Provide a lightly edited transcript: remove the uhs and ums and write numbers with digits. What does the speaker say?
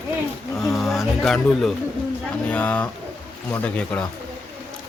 आणि गांडूल आणि हा मोठा खेकडा.